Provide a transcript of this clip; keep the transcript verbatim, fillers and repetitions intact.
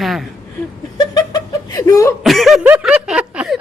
ค่ะ หนู